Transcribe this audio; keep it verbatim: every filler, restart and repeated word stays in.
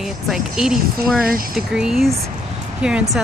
It's like eighty-four degrees here in South.